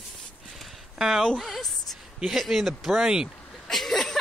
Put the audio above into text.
Ow. You hit me in the brain.